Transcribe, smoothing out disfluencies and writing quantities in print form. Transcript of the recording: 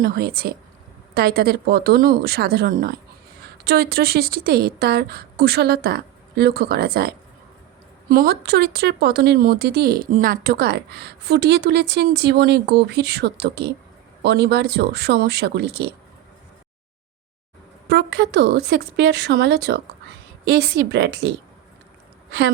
হয়েছে, তাই তাদের পতনও সাধারণ নয়। চরিত্র সৃষ্টিতে তার কুশলতা লক্ষ্য করা যায়। মহৎ চরিত্রের পতনের মধ্যে দিয়ে নাট্যকার ফুটিয়ে তুলেছেন জীবনের গভীর সত্যকে, অনিবার্য সমস্যাগুলিকে। প্রখ্যাত শেক্সপিয়ার সমালোচক এসি ব্র্যাডলি।